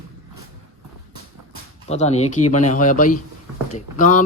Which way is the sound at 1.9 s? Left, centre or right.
Centre.